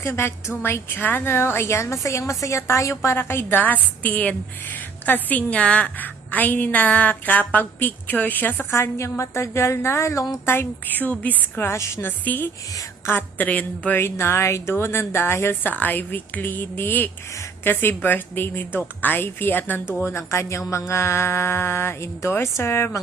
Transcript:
Welcome back to my channel. Ayan, masayang masaya tayo para kay Dustin. Kasi nga, ay nakapag-picture siya sa kanyang matagal na long time showbiz crush na si Kathryn Bernardo nang dahil sa Aivee Clinic. Kasi birthday ni Doc Ivy at nandoon ang kanyang mga endorser, mga